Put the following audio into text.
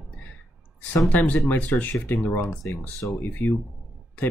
Sometimes it might start shifting the wrong things. So if you type